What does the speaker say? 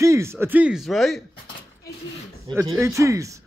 A tease, right? ATEEZ. ATEEZ.